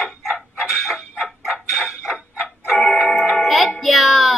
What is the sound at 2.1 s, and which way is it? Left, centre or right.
Fowl, right.